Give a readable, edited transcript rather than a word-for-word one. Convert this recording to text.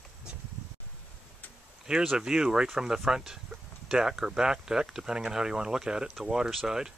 Here's a view right from the front deck or back deck, depending on how you want to look at it, the water side.